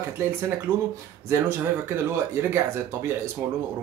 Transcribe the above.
هتلاقي لسانك لونه زي لون شفايفك كده، اللي هو يرجع زي الطبيعي، اسمه لونه.